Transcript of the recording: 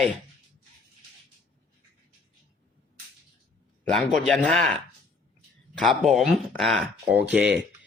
หลังกดยันห้า ครับผม โอเค